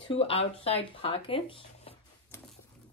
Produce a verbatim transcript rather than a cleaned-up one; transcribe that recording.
Two outside pockets.